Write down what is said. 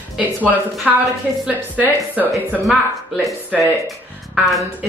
It's one of the Powderkiss lipsticks, so it's a matte lipstick, and